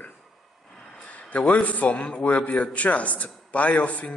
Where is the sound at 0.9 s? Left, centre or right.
Left.